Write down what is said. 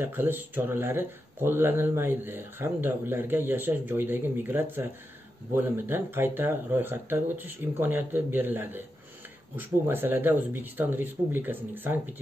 Qilish choralari qo'llanilmaydi hamda ularga yashash joyidagi migratsiya bo'limidan qayta ro'yxatdan o'tish imkoniyati beriladi. Ushbu masalada O'zbekiston Respublikasining Sankt.